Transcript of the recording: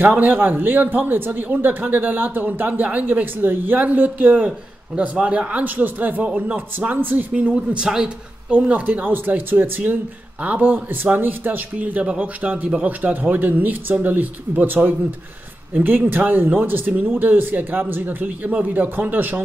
Kamen heran, Leon Pomnitz an die Unterkante der Latte und dann der eingewechselte Jan Lüttke. Und das war der Anschlusstreffer und noch 20 Minuten Zeit, um noch den Ausgleich zu erzielen. Aber es war nicht das Spiel der Barockstadt. Die Barockstadt heute nicht sonderlich überzeugend. Im Gegenteil, 90. Minute, es ergaben sich natürlich immer wieder Konterchancen.